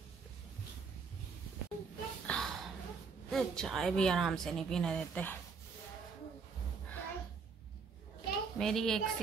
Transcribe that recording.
चाय भी आराम से नहीं पीने देते। मेरी एक।